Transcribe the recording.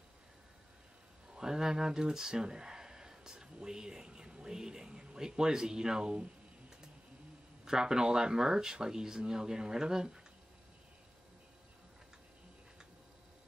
Why did I not do it sooner? Instead of waiting and waiting and wait. What is he, you know, dropping all that merch? Like he's, you know, getting rid of it?